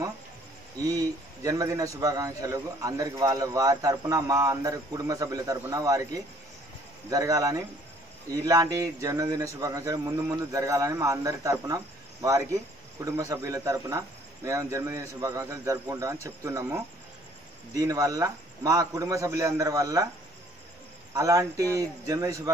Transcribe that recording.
ఈ జన్మదిన శుభాకాంక్షలకు అందరికి వారి తరపున, మా అందరి కుటుంబ సభ్యుల తరపున వారికి జరగాలని, ఇలాంటి జన్మదిన శుభాకాంక్షలు ముందు ముందు జరగాలని మా అందరి తరపున వారికి కుటుంబ సభ్యుల తరపున మేము జన్మదిన శుభాకాంక్షలు జరుపుకుంటామని చెప్తున్నాము. దీనివల్ల మా కుటుంబ సభ్యులందరి వల్ల అలాంటి జన్మదిన శుభ.